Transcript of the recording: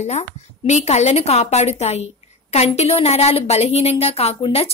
మీ కళ్ళను కాపాడుతాయి. కంటిలో నరాలు బలహీనంగా కాకుండా.